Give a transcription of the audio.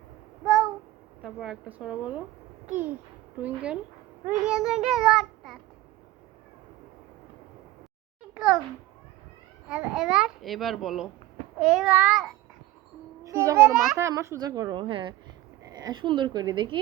বউ। তারপর একটা ছড়া বলো। কি? Twinkle. Twinkle twinkle. এবার এবার বলো। এবার সোজা করো মাথা আমার, সোজা করো। হ্যাঁ, সুন্দর করে দেখি।